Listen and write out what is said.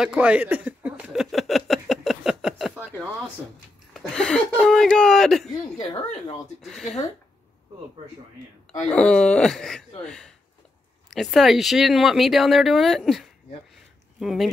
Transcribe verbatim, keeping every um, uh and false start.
Not quite. That was perfect. That's fucking awesome. Oh my god. You didn't get hurt at all. Did, did you get hurt? Put a little pressure on my hand. Oh, you're Uh. okay. Sorry. I said, are you sure you didn't want me down there doing it? Yep. Maybe.